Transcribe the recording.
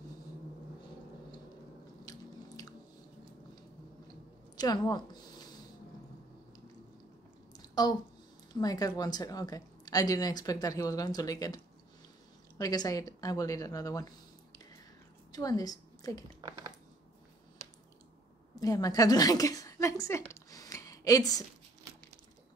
John, what? Oh, my cat wants it. Okay. I didn't expect that he was going to lick it. I guess I will eat another one. Do you want this? Take it. Yeah, my cat likes it. It's